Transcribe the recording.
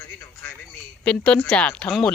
เป็นต้นจากทั้งหมด